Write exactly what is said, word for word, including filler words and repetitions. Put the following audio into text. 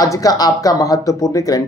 आज का आपका महत्वपूर्ण करंट।